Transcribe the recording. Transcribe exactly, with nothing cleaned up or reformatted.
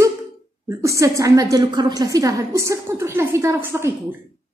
الأستاذ تاع المادة لو كان نروح له في دارها، الأستاذ كنت تروح له في داره واش باقي يقول؟